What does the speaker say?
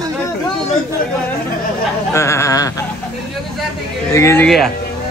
Sige, sige ah.